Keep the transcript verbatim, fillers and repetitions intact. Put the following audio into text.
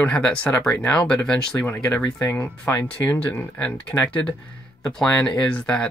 Don't have that set up right now, but eventually when I get everything fine-tuned and, and connected, the plan is that